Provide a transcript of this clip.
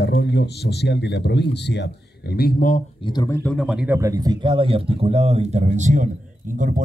Desarrollo Social de la provincia. El mismo instrumenta una manera planificada y articulada de intervención, incorporando